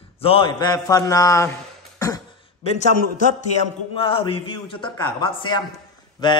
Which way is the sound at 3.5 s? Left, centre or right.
Left.